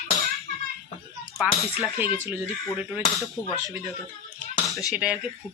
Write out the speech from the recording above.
পা পিছলা খেয়ে গেছিলো, যদি পড়ে টরে যেত খুব অসুবিধা হতো। তো সেটাই আর কি।